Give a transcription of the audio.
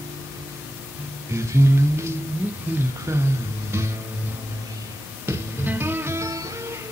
If you leave me, will you cry?